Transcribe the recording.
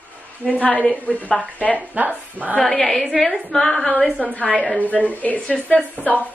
You can tighten it with the back bit. That's smart. So yeah, it's really smart how this one tightens, and it's just a soft